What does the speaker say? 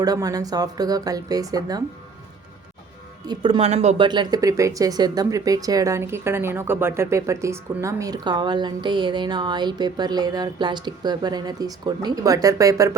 కూడా మనం సాఫ్ట్గా కలిపేసేద్దాం. ఇప్పుడు మనం బొబ్బట్లు అయితే ప్రిపేర్ చేసేద్దాం. ప్రిపేర్ చేయడానికి ఇక్కడ నేను ఒక బటర్ పేపర్ తీసుకున్నా. మీరు కావాలంటే ఏదైనా ఆయిల్ పేపర్ లేదా ప్లాస్టిక్ పేపర్ అయినా తీసుకోండి. Butter paper.